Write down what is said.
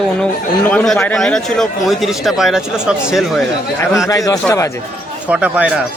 অন্য কোনো পায়রা নেই? পায়রা ছিল 35টা পায়রা ছিল, সব সেল হয়ে গেছে। এখন প্রায় 10টা বাজে। 6টা পায়রা আছে।